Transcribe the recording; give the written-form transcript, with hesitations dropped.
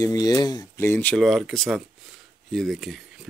ये प्लेन शलवार के साथ, ये देखें।